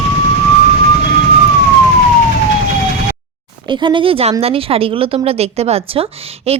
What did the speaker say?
এখানে যে জামদানি শাড়িগুলো তোমরা দেখতে পাচ্ছ, এই।